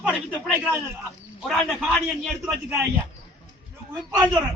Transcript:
With பிழைக்கிறாங்க. ஒரு ஆண்டு காணியை நீ எடுத்து வச்சுக்க ஐயா. சொல்றேன்.